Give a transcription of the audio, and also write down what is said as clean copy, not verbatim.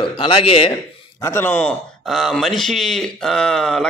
అలాగే అతను మనిషి.